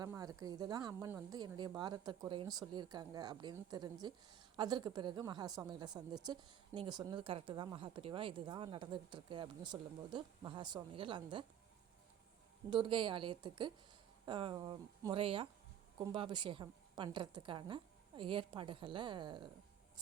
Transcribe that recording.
இருக்குது, இதை தான் அம்மன் வந்து என்னுடைய பாரத்தை குறைன்னு சொல்லியிருக்காங்க அப்படின்னு தெரிஞ்சு, அதற்கு பிறகு மகா சுவாமிகளை சந்தித்து, நீங்கள் சொன்னது கரெக்டு தான் மகாபெரிவா, இதுதான் நடந்துக்கிட்டு இருக்கு அப்படின்னு சொல்லும்போது மகா சுவாமிகள் அந்த துர்கை ஆலயத்துக்கு முறையாக கும்பாபிஷேகம் பண்ணுறதுக்கான ஏற்பாடுகளை.